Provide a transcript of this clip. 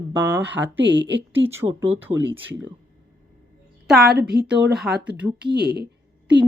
বাঁ হাতে একটি ছোট থলি ছিল, তার ভিতর হাত ঢুকিয়ে তিনি।